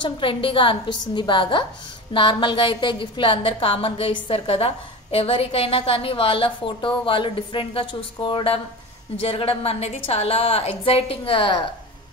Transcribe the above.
ట్రెండీగా అనిపిస్తుంది బాగా. నార్మల్గా అయితే గిఫ్ట్లు అందరు కామన్గా ఇస్తారు కదా, ఎవరికైనా కానీ వాళ్ళ ఫోటో వాళ్ళు డిఫరెంట్గా చూసుకోవడం జరగడం అనేది చాలా ఎగ్జైటింగ్.